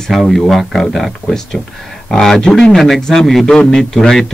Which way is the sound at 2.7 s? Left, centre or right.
Centre.